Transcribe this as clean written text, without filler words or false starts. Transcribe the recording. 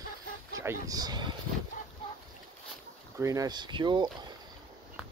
Jeez. Greenhouse secure.